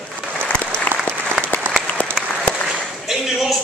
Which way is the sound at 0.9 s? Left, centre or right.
Left.